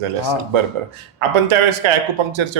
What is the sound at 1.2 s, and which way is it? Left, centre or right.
Speech, right.